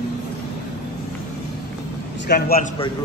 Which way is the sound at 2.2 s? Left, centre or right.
Left.